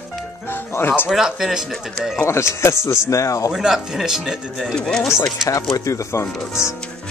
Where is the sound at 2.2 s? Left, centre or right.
Left.